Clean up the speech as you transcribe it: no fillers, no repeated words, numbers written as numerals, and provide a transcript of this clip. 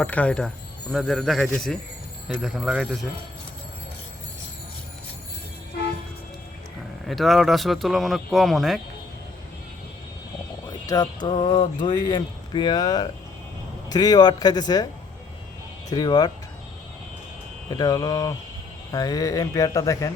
খায় এটা আপনাদের দেখাইতেছি। এই দেখেন লাগাইতেছে। এটার আলোটা আসলে তুলনামূলক কম অনেক। এটা তো 2 এম্পিয়ার 3 ওয়াট খাইতেছে, 3 ওয়াট। এটা হলো, হ্যাঁ, এই এম্পিয়ারটা দেখেন।